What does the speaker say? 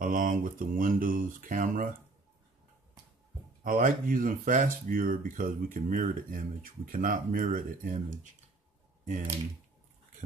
Along with the Windows camera. I like using FastViewer because we can mirror the image. We cannot mirror the image in